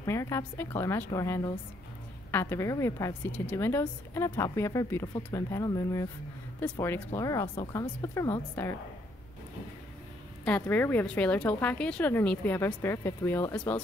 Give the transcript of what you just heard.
Mirror caps and color matched door handles. At the rear we have privacy tinted windows, and up top we have our beautiful twin panel moonroof. This Ford Explorer also comes with remote start. At the rear we have a trailer tow package, and underneath we have our spare fifth wheel, as well as